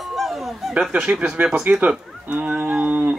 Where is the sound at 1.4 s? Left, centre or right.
Right.